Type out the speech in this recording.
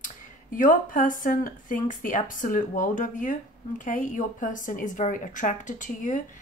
Your person thinks the absolute world of you, okay? Your person is very attracted to you.